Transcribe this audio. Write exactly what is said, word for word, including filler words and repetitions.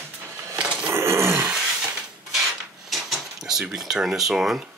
Let's see if we can turn this on.